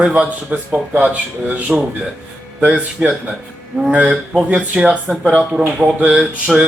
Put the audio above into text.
Pływać, żeby spotkać żółwie. To jest świetne. Powiedzcie, jak z temperaturą wody, czy